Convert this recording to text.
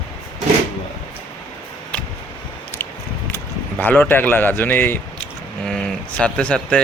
ভালো ট্যাগ লাগা, জন্য ছাড়তে ছাড়তে।